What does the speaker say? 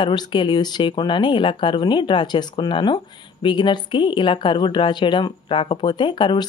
Curved scale use చేయకుండానే ఇలా కర్వ్ని draw చేసుకున్నాను. బిగినర్స్కి ఇలా కర్వ్ డ్రా చేయడం రాకపోతే కర్వ్డ్